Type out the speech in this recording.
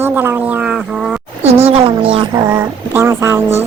இணையதள வழியாகவோ இணையதள மொழியாகவோ ஃபேமஸ் ஆவீங்க.